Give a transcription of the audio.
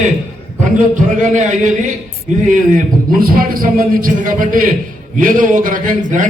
పనులు త్వరగానే అయ్యేది. ఇది మున్సిపాలిటీకి సంబంధించింది కాబట్టి ఏదో ఒక రకంగా గ్రాంట్.